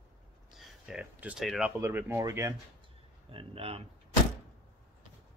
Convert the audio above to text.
Yeah, just heat it up a little bit more again, and.